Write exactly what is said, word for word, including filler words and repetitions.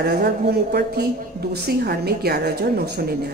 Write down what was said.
हज़ार भूम ऊपर थी, दूसरी हार में ग्यारह हज़ार नौ सौ निन्यानवे।